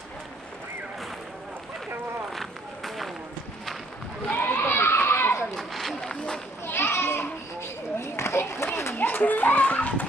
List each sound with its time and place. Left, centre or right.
2.3 s run: centre
4.4 s children playing: left
5.6 s run: centre
6.6 s children playing: left
8.0 s a sound: left
8.9 s children playing: left